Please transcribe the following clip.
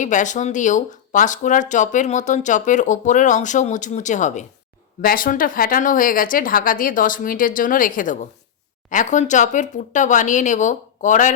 বেসন দিয়েও পাঁশকুড়ার চপের মতন চপের ওপরের অংশ মুচমুচে হবে। বেসনটা ফেটানো হয়ে গেছে, ঢাকা দিয়ে 10 মিনিটের জন্য রেখে দেবো। এখন চপের পুরটা বানিয়ে নেব। কড়াইয়ের।